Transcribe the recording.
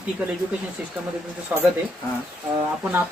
Ethical education सिस्टममध्ये तुमचं स्वागत आहे. आपण.